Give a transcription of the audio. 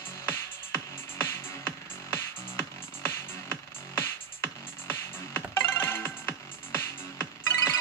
(no speech)